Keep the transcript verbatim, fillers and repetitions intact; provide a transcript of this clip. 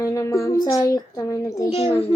ఆయన మాంసయుక్తమైన దేహమందు.